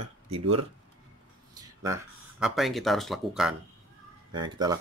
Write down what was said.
Tidur. Nah, apa yang kita harus lakukan? Nah, kita lakukan.